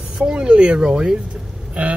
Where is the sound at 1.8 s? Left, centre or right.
Right.